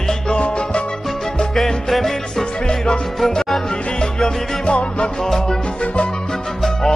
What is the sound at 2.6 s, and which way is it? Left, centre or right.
Music, left.